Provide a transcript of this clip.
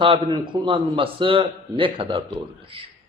Tabirinin kullanılması ne kadar doğrudur?